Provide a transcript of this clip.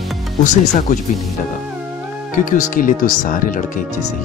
उसे ऐसा कुछ भी नहीं लगा, क्योंकि उसके लिए तो सारे लड़के एक जैसे।